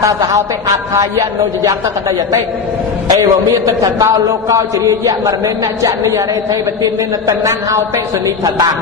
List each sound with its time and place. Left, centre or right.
0.0 s a man's voice: right
3.2 s a man's voice: right